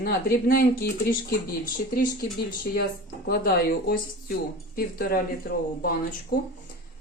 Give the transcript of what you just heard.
На дрібненькі і трішки більші. Трішки більші я складаю ось в цю 1,5-літрову баночку.